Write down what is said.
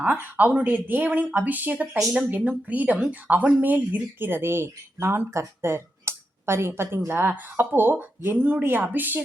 அவனுடைய தேவனின் அபிஷேக தைலம் என்னும் கிரீடம் அவன் மேல் இருக்கிறதே. நான் கர்த்தர். பாத்தீங்களா? அப்போ என்னுடைய அபிஷேக